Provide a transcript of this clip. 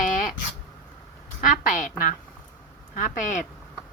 58นะ58